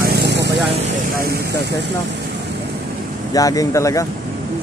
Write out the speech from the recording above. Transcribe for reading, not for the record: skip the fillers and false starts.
Kung pabayaan tayo exercise na. Jogging talaga.